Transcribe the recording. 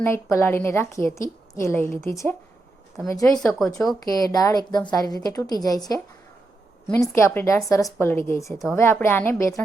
Night પલાળીને રાખી હતી એ લઈ લીધી છે. તમે જોઈ શકો છો કે દાળ એકદમ સારી રીતે તૂટી જાય છે, મીન્સ કે આપણી દાળ સરસ પલળી ગઈ છે. તો હવે આપણે આને 2-3